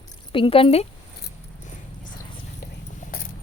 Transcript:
Pink అండి.